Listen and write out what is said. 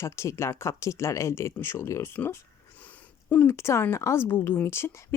Kekler, cupcake'ler elde etmiş oluyorsunuz. Un miktarını az bulduğum için.